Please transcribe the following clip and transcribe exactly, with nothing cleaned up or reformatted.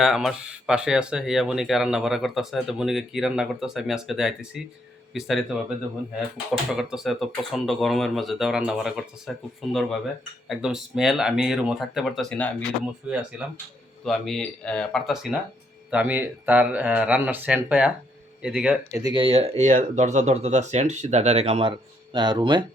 আমার পাশে আছে হিয়া মনিকা রান্না বাড়া করতেছে। তো মনিকা কি রান্না করতেছে আমি আজকে দেখাইতেছি বিস্তারিতভাবে। দেখুন, হ্যাঁ খুব কষ্ট করতেছে, তো প্রচন্ড গরমের মাঝে দেওয়া রান্না বাড়া করতেছে খুব সুন্দরভাবে, একদম স্মেল। আমি এই রুমও থাকতে পারতাছি না, আমি এই রুমও শুয়ে আছিলাম, তো আমি পারতাছি না। তো আমি তার রান্নার সেন্ট পায়া এদিকে এদিকে এই দরজা দরজা সেন্ট সিধা ডাইরেক্ট আমার রুমে।